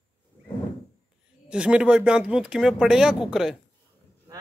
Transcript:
जसमीर भाई, ब्यांत ब्यूंत किमें पड़े या कुकरे?